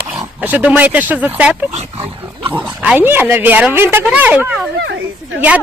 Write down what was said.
А що думаєте, що зацепить? А ні, навірно, він так грає. Я